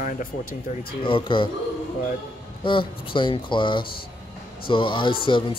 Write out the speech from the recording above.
To 1432. Okay. But same class. So i7.